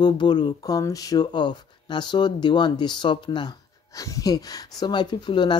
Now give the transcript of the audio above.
Go borrow come show off. Na so the one dey sup now. So my people, na.